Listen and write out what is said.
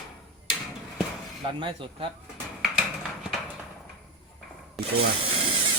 รันไม้สุดครับ ตัว